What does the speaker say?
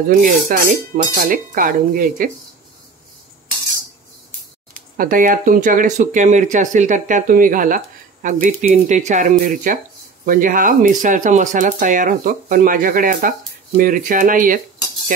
भाजून घ्यायचं आणि मसाले काढून घ्यायचे. आता यात तुमच्याकडे सुक्या मिरच्या असतील तर त्या तुम्ही घाला, अगदी 3 ते 4 मिरच्या, म्हणजे हा मिसळचा मसाला तयार होतो. पण माझ्याकडे आता मिरच्या नाही आहेत.